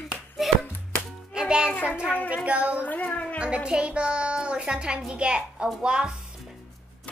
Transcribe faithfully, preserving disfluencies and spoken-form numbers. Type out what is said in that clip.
And then sometimes it goes on the table, or sometimes you get a wasp.